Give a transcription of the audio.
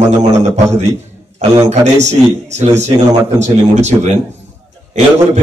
சம்பந்தமான அந்த பகுதி, அது நான் கடைசி சில விஷயங்களை மட்டும் சொல்லி முடிச்சிடுறேன். எங்களுக்கு ஒரு